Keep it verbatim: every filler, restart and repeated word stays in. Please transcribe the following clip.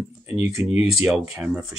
And you can use the old camera for